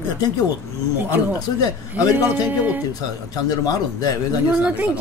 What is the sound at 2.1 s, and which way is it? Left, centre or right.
Speech, right.